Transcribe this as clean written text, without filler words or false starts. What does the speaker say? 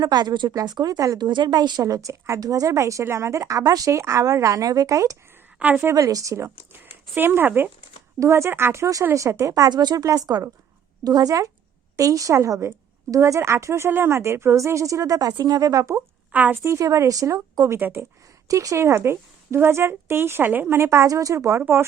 5 বছর প্লাস করি তাহলে 2022 সাল হচ্ছে। আর 2022 সালে আমাদের আবার রানঅ্যাওয়ে কাইট আর ফেবল এসেছিলো। সেমভাবে 2018 সালের সাথে 5 বছর প্লাস করো, 2023 সাল হবে। 2018 সালে আমাদের প্রোজে এসেছিলো the passing away Bapu, R C fever এসেছিলো কবিতাতে। ঠিক সেইভাবেই 2023 সালে মানে 5 বছর পর।